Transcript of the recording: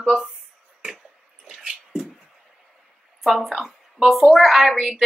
Phone fell. Before I read